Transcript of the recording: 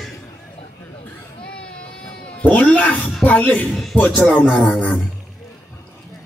Polah palih pacalonarangan.